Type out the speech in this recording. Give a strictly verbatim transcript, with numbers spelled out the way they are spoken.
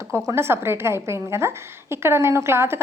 అతుక్కోకుండా సపరేట్గా అయిపోయింది కదా. ఇక్కడ నేను క్లాత్.